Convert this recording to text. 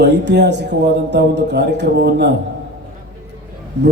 ಐತಿಹಾಸಿಕವಾದಂಥ ಒಂದು ಕಾರ್ಯಕ್ರಮವನ್ನು.